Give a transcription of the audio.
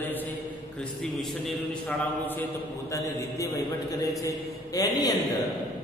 છે. ખ્રિસ્તી મિશનરીઓની શાળાઓ છે તો પોતાની રીતે વહીવટ કરે છે. એની અંદર.